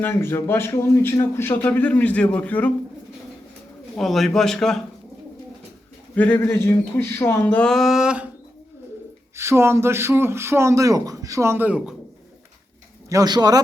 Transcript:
Güzel. Başka onun içine kuş atabilir miyiz diye bakıyorum. Vallahi başka verebileceğim kuş şu anda yok. Şu anda yok. Ya şu Arap